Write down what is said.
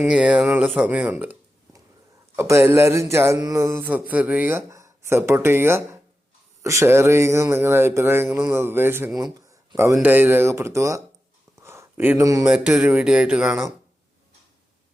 ചെയ്യാനുള്ള സമയമുണ്ട്. അപ്പോൾ എല്ലാവരും ചാനൽ സബ്സ്ക്രൈബ് ചെയ്യുക, സപ്പോർട്ട് ചെയ്യുക, ഷെയർ ചെയ്യുക. നിങ്ങളുടെ അഭിപ്രായങ്ങളും നിർദ്ദേശങ്ങളും കമൻറ്റായി രേഖപ്പെടുത്തുക. വീണ്ടും മറ്റൊരു വീഡിയോ ആയിട്ട് കാണാം.